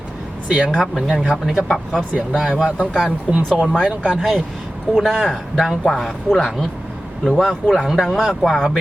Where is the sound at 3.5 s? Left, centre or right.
Centre.